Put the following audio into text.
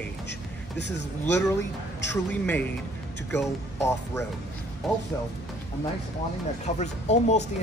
This is literally, truly made to go off-road. Also, a nice awning that covers almost the